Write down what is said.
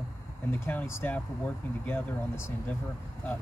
and the county staff for working together on this endeavor.